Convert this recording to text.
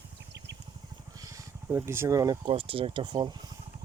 এটা কৃষকের অনেক কষ্টের একটা ফল।